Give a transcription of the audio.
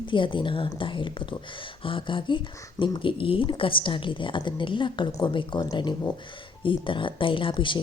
ಪ್ರೀತಿಯ ದಿನ ಅಂತ ಹೇಳ್ಬೋದು. ಹಾಗಾಗಿ ನಿಮಗೆ ಏನು ಕಷ್ಟ ಆಗಲಿದೆ ಅದನ್ನೆಲ್ಲ ಕಳ್ಕೊಬೇಕು ಅಂದರೆ ನೀವು ಈ ಥರ ತೈಲಾಭಿಷೇಕ.